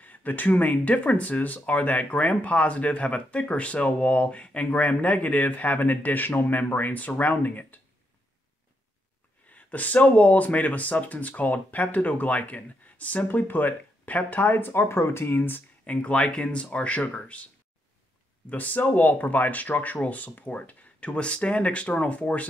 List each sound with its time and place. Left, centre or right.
0.0 s speech: left
9.5 s speech: left
14.7 s speech: left
15.8 s speech: left
18.5 s speech: left